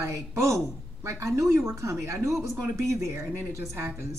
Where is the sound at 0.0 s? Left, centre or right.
Right.